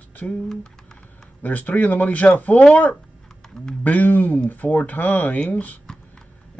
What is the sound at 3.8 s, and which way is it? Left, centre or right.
Speech, left.